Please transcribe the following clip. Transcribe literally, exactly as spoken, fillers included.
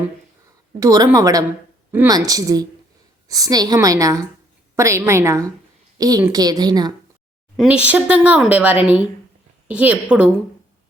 దూరం అవ్వడం మంచిది. స్నేహమైన, ప్రేమైనా, ఇంకేదైనా. నిశ్శబ్దంగా ఉండేవారిని ఎప్పుడు.